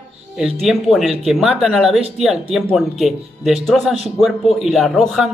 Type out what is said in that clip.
el tiempo en el que matan a la bestia, el tiempo en el que destrozan su cuerpo y la arrojan.